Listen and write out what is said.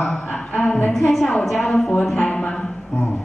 能看一下我家的佛台吗？嗯。